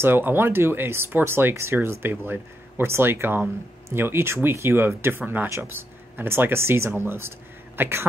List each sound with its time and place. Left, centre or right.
0.0 s speech: right